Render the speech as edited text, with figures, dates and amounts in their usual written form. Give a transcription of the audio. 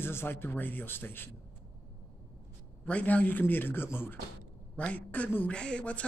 Is like the radio station. Right now you can be in a good mood, right? Good mood. Hey, what's